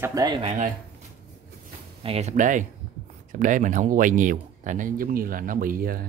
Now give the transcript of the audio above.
Sắp đế các bạn ơi, hai cây sắp đế. Sắp đế mình không có quay nhiều tại nó giống như là nó bị.